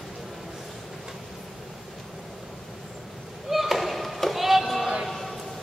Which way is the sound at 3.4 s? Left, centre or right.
Centre.